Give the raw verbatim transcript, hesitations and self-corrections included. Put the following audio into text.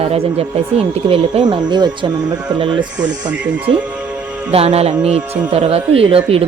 Barrage అని చెప్పేసి ఇంటికి వెళ్ళిపోయి మళ్ళీ వచ్చామన్నమాట. పిల్లలు స్కూల్కి పంపించి దానాలన్నీ ఇచ్చిన తర్వాత ఈలోపు.